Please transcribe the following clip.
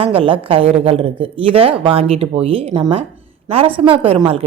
கயிறுகள் இருக்குது. இதை வாங்கிட்டு போய் நம்ம நரசிம்ம பெருமாள்.